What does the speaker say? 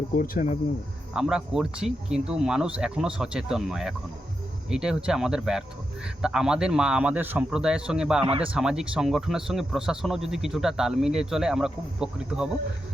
করছেন আপনারা? আমরা করছি, কিন্তু মানুষ এখনও সচেতন নয় এখনও। এইটাই হচ্ছে আমাদের ব্যর্থ। তা আমাদের সম্প্রদায়ের সঙ্গে বা আমাদের সামাজিক সংগঠনের সঙ্গে প্রশাসনও যদি কিছুটা তাল মিলিয়ে চলে, আমরা খুব উপকৃত হব।